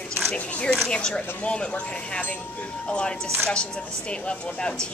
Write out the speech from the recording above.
Do you think here in New Hampshire at the moment we're kind of having a lot of discussions at the state level about